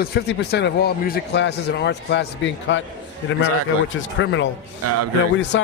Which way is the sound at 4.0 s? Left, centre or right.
Left.